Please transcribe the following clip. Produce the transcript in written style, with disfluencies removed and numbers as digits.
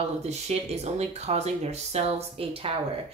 All of this shit is only causing themselves a tower.